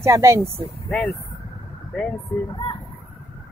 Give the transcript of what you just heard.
叫 Lens。 Lens，Lens。